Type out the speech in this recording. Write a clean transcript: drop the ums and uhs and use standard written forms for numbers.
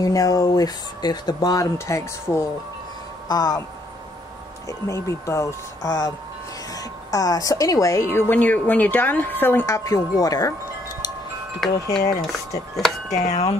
You know if the bottom tank's full. It may be both. So anyway, when you're done filling up your water, you go ahead and stick this down.